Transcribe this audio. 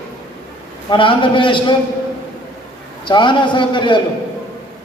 మన ఆంధ్రప్రదేశ్లో చాలా సౌకర్యాలు.